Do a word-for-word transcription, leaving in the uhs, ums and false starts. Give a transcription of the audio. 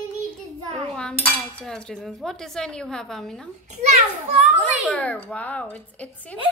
Design. Oh, Amina also has designs. What design you have, Amina? Flower. Flower. Wow, it's, it seems.